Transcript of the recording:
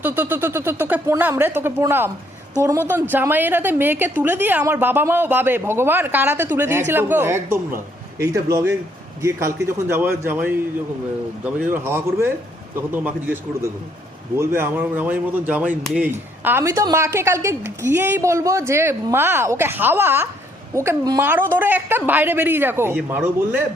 তোকে প্রণাম রে, তোকে প্রণাম। তোর মতন জামাইয়ের হাতে মেয়েকে তুলে দিয়ে আমার বাবা মাও ভাবে ভগবান কার হাতে তুলে দিয়েছিলাম গো। একদম না। এইটা ব্লগে গিয়ে কালকে যখন যাওয়ার জামাই যখন হাওয়া করবে তখন তোমার মাকে জিজ্ঞেস করে দেখো, বলবে আমার জামাইয়ের মতন জামাই নেই। আমি তো মাকে কালকে গিয়েই বলবো যে মা ওকে হাওয়া, ওকে মারো ধরে একটা বাইরে বেরিয়ে যাকো। এই যে মারো বললে।